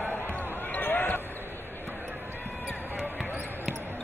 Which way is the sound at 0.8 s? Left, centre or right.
Left.